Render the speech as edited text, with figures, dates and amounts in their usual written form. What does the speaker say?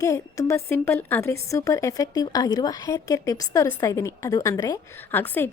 ತುಂಬ ಸಿಂಪಲ್ ಆದರೆ super effective ಆಗಿರುವ hair care tips ತೋರಿಸ್ತಾ ಇದ್ದೀನಿ. ಅದು ಅಂದರೆ ಅಗಸೆ.